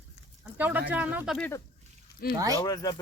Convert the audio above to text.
आणि तेवढा चहा नव्हता भेटत. काय?